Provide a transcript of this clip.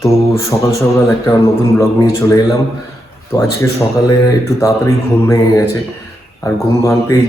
তো সকাল সকাল একটা নতুন ব্লগ নিয়ে চলে এলাম। তো আজকে সকালে একটু তাড়াতাড়ি ঘুম ভেঙে গেছে, আর ঘুম ভাঙতেই